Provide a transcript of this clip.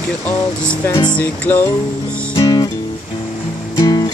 At all these fancy clothes.